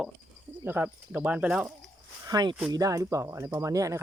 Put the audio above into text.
นะครับ ดอกบานไปแล้วให้ปุ๋ยได้หรือเปล่าอะไรประมาณนี้นะครับ